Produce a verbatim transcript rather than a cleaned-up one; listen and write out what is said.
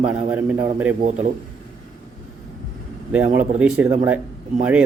ആ വരമ്പിന്റെ അവിടം വരെ പോകത്തുള്ളൂ. ഇത് നമ്മൾ പ്രതീക്ഷിച്ചിരുന്ന നമ്മുടെ മഴ.